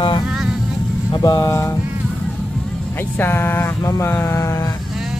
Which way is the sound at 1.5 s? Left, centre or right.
Left.